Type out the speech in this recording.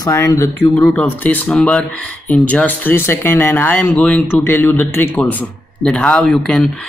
Find the cube root of this number in just 3 seconds, and I am going to tell you the trick also, that how you can